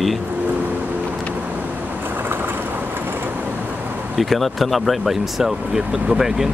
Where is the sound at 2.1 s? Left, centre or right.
Right.